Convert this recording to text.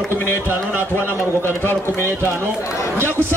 15 n'atuwa n'amabugo ga mitwalo 15. Nja.